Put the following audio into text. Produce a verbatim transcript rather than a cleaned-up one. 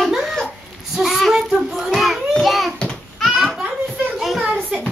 Se souhaite bonne nuit. Faut pas lui faire du mal. C'est...